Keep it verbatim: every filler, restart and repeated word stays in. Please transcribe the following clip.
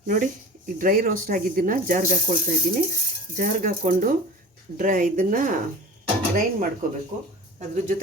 ನೋಡಿ, ಈ dry roast ಆಗಿದ್ದನ್ನು ಜಾರ್ಗೆ ಹಾಕ್ಕೊಳ್ತಾ ಇದ್ದೀನಿ. ಜಾರ್ಗೆ ಹಾಕ್ಕೊಂಡು ಡ್ರೈ ಇದನ್ನು ಗ್ರೈಂಡ್ ಮಾಡ್ಕೋಬೇಕು. ಅದ್ರ ಜೊತೆ.